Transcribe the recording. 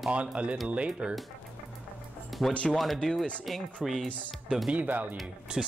On a little later, what you want to do is increase the V value to